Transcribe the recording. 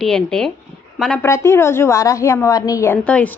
అంటే మనం ప్రతిరోజు వారాహి అమ్మవారిని ఎంతో